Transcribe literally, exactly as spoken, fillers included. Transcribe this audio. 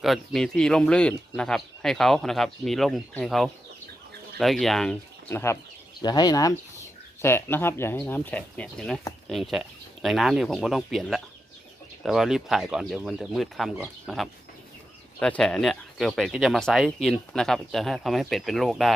ก็มีที่ร่มรื่นนะครับ ให้เขานะครับ มีร่มให้เขา แล้วอีกอย่างนะครับ อย่าให้น้ำ แฉะนะครับ อย่าให้น้ำแฉะเนี่ยเห็นไหมยังแฉะแต่น้ำนี่ผมก็ต้องเปลี่ยนละ แต่ว่ารีบถ่ายก่อนเดี๋ยวมันจะมืดค่ำก่อนนะครับ ถ้าแฉะเนี่ยเกลียวเป็ดก็จะมาไซส์กินนะครับ จะให้ทำให้เป็ดเป็นโรคได้